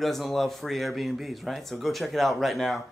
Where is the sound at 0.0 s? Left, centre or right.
Centre.